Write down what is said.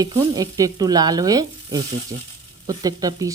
দেখুন একটু একটু লাল হয়ে এসেছে প্রত্যেকটা পিস।